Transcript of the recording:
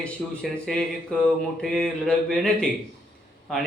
शिवसेनेचे एक मोठे लढाऊ नेते आणि.